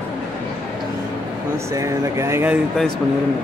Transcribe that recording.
No sé, la que haya ahorita disponible.